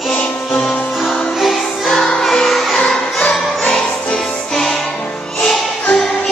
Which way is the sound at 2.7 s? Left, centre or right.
Centre.